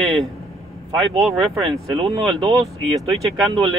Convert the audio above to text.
5 volt reference, el 1, el 2, y estoy checando el